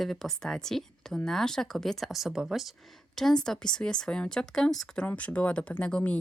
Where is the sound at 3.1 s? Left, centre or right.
Centre.